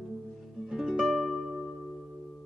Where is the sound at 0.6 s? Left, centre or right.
Centre.